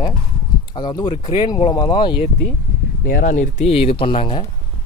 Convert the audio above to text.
அதை வந்து ஒரு கிரேன் மூலமாக தான் ஏற்றி நேராக நிறுத்தி இது பண்ணாங்க.